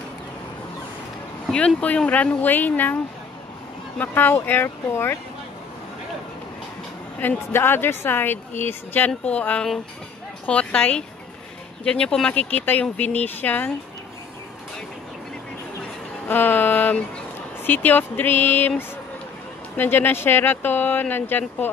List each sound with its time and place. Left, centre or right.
1.8 s a woman's voice: centre
4.0 s a woman's voice: left
7.2 s a woman's voice: left
16.3 s a woman's voice: left
19.8 s a woman's voice: left